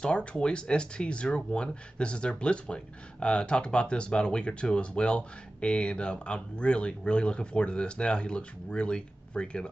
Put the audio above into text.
Star Toys ST01. This is their Blitzwing. Talked about this about a week or two as well, and I'm really, really looking forward to this. Now he looks really freaking